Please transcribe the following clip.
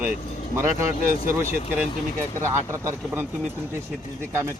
मराठवाड्यातल्या सर्व शेतकऱ्यांनी तुम्ही काय करा, 18 तारखेपर्यंत तुम्ही तुमच्या शेतीचे कामे.